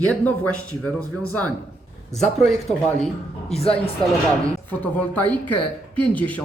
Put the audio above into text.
Jedno właściwe rozwiązanie. Zaprojektowali i zainstalowali fotowoltaikę 50.